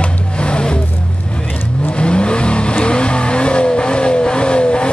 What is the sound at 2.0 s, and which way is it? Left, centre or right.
Vehicle, left.